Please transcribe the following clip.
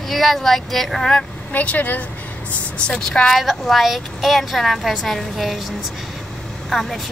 If you guys liked it, remember, make sure to subscribe, like, and turn on post notifications. If